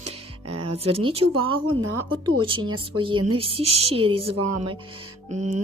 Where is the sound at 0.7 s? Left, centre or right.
Centre.